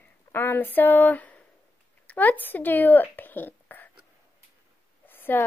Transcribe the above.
So let's do pink. So.